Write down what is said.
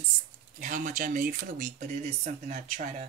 how much I made for the week, but it is something I try to